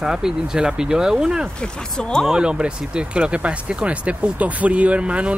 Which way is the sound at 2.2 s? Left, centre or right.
Centre.